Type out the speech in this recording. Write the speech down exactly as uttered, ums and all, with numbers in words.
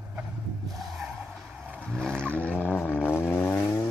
(no speech)